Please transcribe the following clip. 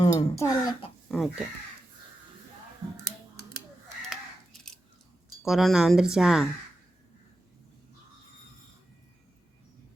சொல்லிட்டேன். Okay. Corona வந்துருச்சா?